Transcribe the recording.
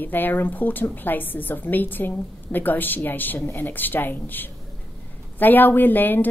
They are important places of meeting, negotiation and exchange. They are where land